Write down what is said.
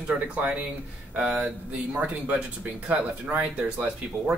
Are declining. The marketing budgets are being cut left and right. There's less people working.